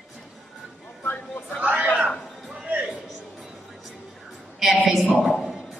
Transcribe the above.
And face forward.